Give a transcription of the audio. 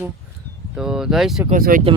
તો જોઈ શકો છો.